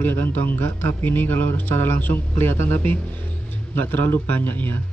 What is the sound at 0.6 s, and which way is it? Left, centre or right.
Speech, left.